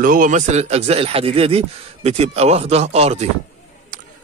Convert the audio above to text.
اللي هو مثلا الاجزاء الحديدية دي بتبقى واخده أرضي.